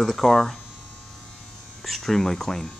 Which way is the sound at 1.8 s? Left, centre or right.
Centre.